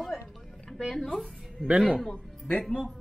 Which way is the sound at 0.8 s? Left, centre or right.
Centre.